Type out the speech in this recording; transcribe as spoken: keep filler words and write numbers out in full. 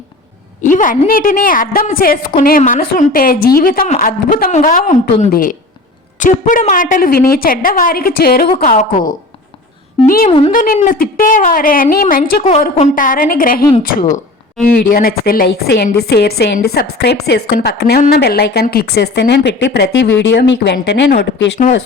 ఇవన్నిటినీ అర్థం చేసుకునే మనసుంటే జీవితం అద్భుతంగా ఉంటుంది. చెప్పుడు మాటలు విని చెడ్డవారికి చేరువు కాకు. నీ ముందు నిన్ను తిట్టేవారే నీ మంచి కోరుకుంటారని గ్రహించు. ఈ వీడియో నచ్చితే లైక్ చేయండి, షేర్ చేయండి, సబ్స్క్రైబ్ చేసుకుని పక్కనే ఉన్న bell icon click చేస్తే నేను పెట్టే ప్రతి వీడియో మీకు వెంటనే నోటిఫికేషన్ వస్తుంది.